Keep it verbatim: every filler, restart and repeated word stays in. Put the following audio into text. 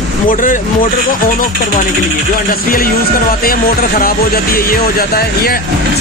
Motor motor को on off करवाने के लिए जो इंडस्ट्रियल यूज़ करवाते हैं, मोटर ख़राब हो जाती है, ये हो जाता है, ये।